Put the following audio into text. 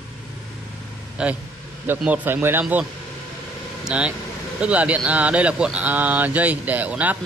Đây, được 1,15V. Đấy, tức là điện đây là cuộn dây để ổn áp.